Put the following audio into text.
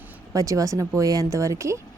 పచ్చివాసన పోయేంత వరకు.